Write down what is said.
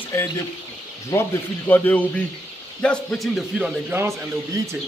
They drop the feed because they will be just putting the feed on the grounds and they'll be eating.